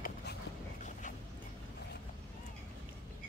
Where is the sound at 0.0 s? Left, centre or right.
Left.